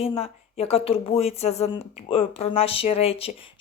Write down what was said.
Яка турбується про наші речі.